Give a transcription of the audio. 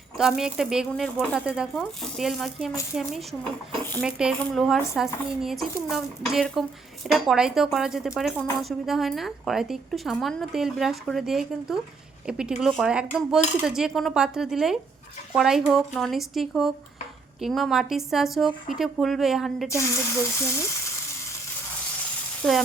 তো আমি একটা বেগুনের বোটাতে দেখো তেল মাখিয়ে মাখিয়ে আমি একটা এরকম লোহার শাঁস নিয়ে নিয়েছি। তোমরা যেরকম এটা কড়াইতেও করা যেতে পারে, কোনো অসুবিধা হয় না। কড়াইতে একটু সামান্য তেল ব্রাশ করে দিয়ে কিন্তু এই পিঠেগুলো করা, একদম বলছি তো যে কোনো পাত্রে দিলেই, কড়াই হোক, ননস্টিক হোক কিংবা মাটির ছাঁচ হোক, পিঠে ফুলবে 100-এ 100 বলছি আমি। তো।